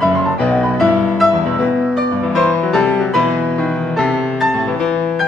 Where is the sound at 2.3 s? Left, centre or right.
Centre.